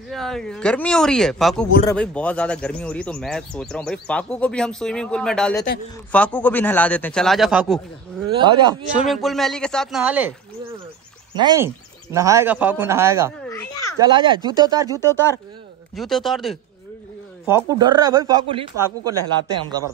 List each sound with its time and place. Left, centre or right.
0.1 s speech: centre
8.4 s speech: centre
9.1 s speech: centre
11.3 s speech: centre
13.5 s a sound: centre
14.0 s speech: centre
15.0 s speech: centre
17.5 s speech: centre